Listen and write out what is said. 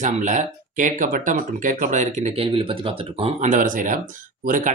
எக்ஸாமில் கேட்கப்பட்ட மற்றும் கேட்கப்பட இருக்கின்ற கேள்விகளை பற்றி பார்த்துட்டு இருக்கோம். அந்த வரிசையில் ஒரு.